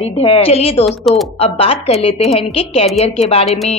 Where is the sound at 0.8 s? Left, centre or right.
Centre.